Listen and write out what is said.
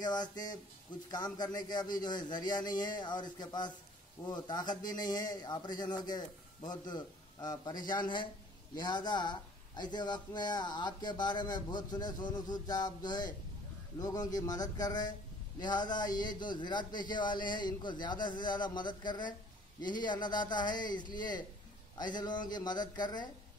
के वास्ते कुछ काम करने के अभी जो है ज़रिया नहीं है और इसके पास वो ताकत भी नहीं है। ऑपरेशन होके बहुत परेशान है। लिहाजा ऐसे वक्त में आपके बारे में बहुत सुने, सोनू सूद साहब जो है लोगों की मदद कर रहे हैं। लिहाजा ये जो ज़राअत पेशे वाले हैं इनको ज़्यादा से ज़्यादा मदद कर रहे हैं। यही अन्नदाता है, इसलिए ऐसे लोगों की मदद कर रहे हैं।